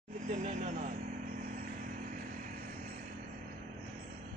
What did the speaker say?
Ite ne'e nana.